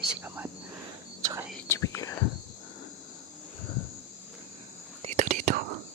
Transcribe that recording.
Si Aman. Tsaka si JBL. Dito, dito.